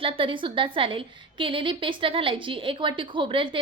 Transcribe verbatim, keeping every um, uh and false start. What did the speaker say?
तरी सुद्धा चालेल. केलेली पेस्ट घालायची, एक वाटी खोबरेल तेल.